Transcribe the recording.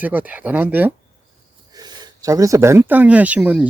가 대단한데요. 자, 그래서 맨 땅에 심은.